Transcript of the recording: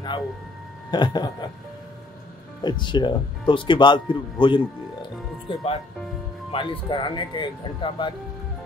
ना वो। अच्छा, तो उसके बाद फिर भोजन? उसके बाद मालिश कराने के एक घंटा बाद।